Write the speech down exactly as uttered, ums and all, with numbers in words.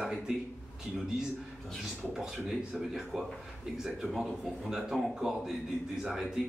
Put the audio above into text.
Arrêtés qui nous disent disproportionné, ça veut dire quoi exactement? Donc on, on attend encore des, des, des arrêtés.